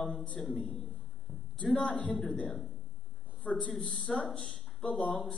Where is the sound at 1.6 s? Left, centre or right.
Centre.